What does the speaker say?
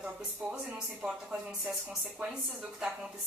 Própria esposa e não se importa quais vão ser as consequências do que está acontecendo.